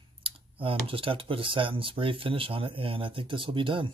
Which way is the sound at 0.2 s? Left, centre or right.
Right.